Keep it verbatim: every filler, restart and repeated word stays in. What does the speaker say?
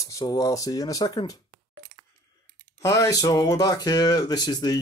So I'll see you in a second. Hi, so we're back here. This is the